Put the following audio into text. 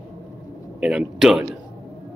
And I'm done.